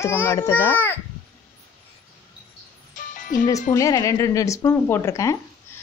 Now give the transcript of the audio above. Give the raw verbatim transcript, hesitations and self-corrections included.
எடுத்துக்கோங்க. அடுத்ததாக இந்த ஸ்பூன்லேயே ரெண்டு ரெண்டு ஸ்பூன் போட்டிருக்கேன்.